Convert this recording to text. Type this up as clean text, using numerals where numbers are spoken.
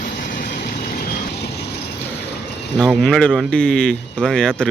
நமக்கு முன்னாடி ஒரு வண்டி இப்போ தாங்க ஏற்ற.